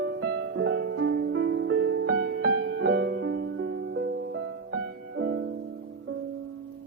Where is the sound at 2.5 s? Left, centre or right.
Right.